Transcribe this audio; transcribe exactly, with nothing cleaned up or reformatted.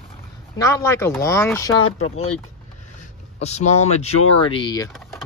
Not like a long shot, but like a small majority.